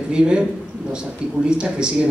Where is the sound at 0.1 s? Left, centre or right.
Centre.